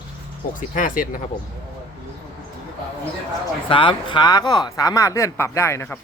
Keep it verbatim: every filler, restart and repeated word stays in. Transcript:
หกสิบห้า เซนนะครับผม สามขาก็สามารถเลื่อนปรับได้นะครับ